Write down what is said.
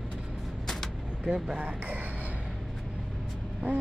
Go back.